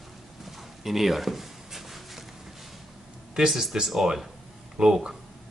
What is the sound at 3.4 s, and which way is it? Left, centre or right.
Speech, centre.